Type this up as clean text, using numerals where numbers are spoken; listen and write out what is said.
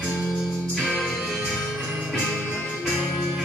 (no speech)